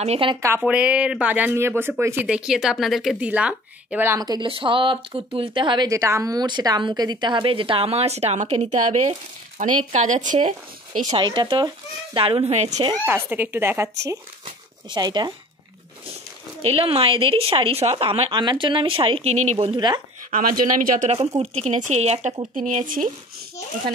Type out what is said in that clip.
আমি এখানে কাপড়ের বাজার নিয়ে বসে পড়েছি, দেখিয়ে তো আপনাদেরকে দিলাম। এবার আমাকে এগুলো সব তুলতে হবে, যেটা আম্মুর সেটা আম্মুকে দিতে হবে, যেটা আমার সেটা আমাকে নিতে হবে। অনেক কাজ আছে। এই শাড়িটা তো দারুণ হয়েছে, কাছ থেকে একটু দেখাচ্ছি এই শাড়িটা। এগুলো মায়েদেরই শাড়ি সব। আমার জন্য আমি শাড়ি কিনিনি বন্ধুরা, আমার জন্য আমি যত রকম কুর্তি কিনেছি, এই একটা কুর্তি নিয়েছি এখানে।